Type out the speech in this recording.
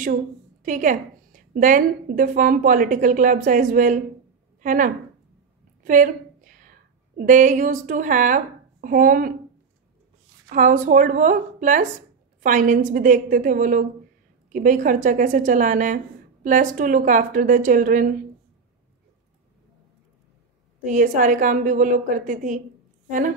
ठीक है। Then they form political clubs as well, है ना। फिर they use to have home household work plus finance भी देखते थे वो लोग कि भाई खर्चा कैसे चलाना है, plus to look after the children, तो ये सारे काम भी वो लोग करती थी, है ना।